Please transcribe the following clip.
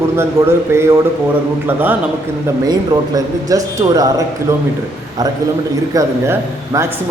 குருந்தன்கோடு பேயோடு போகிற ரூட்டில் தான் நமக்கு இந்த மெயின் ரோட்டில் இருந்து ஜஸ்ட் ஒரு அரை கிலோமீட்டர் இருக்காதுங்க, மேக்ஸிமம்.